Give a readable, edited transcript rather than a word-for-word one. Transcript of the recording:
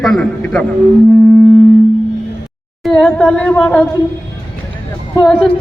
ఇట్రా. ఏ తల్లి మనసు పోసిన.